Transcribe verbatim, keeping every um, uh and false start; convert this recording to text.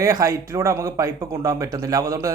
ഹൈറ്റിലൂടെ നമുക്ക് പൈപ്പ് കൊണ്ടുപോകാൻ പറ്റുന്നില്ല. അതുകൊണ്ട്.